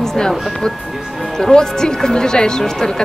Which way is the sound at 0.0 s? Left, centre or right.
Centre.